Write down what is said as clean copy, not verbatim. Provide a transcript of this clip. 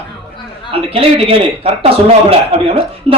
அந்த கிளவிட்டு கேளு, கரெக்டா சொல்லுவாப்புல அப்படிங்கிற. இந்த.